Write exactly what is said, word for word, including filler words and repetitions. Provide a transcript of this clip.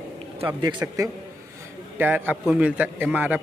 तो आप देख सकते हो टायर आपको मिलता है M R F.